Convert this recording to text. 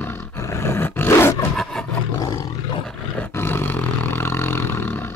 (no speech)